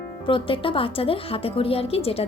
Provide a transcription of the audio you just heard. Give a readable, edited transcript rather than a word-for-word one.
প্রত্যেকটা বাচ্চাদের হাতে খড়ি আর কি যেটা।